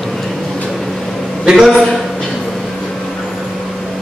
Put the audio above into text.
Because